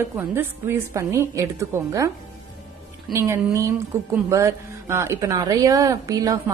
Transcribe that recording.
வந்து ஸ்குவீஸ் பண்ணி எடுத்துக்கோங்க. நீங்க நீம், குக்கும்பர், இப்ப நிறைய பீல் ஆஃப்.